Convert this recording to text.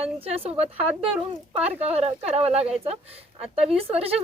सोबत हात धरून पार करावं लागायचं. आता 20 वर्ष.